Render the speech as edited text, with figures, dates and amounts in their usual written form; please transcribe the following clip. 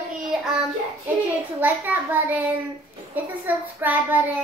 Make sure to like that button, hit the subscribe button.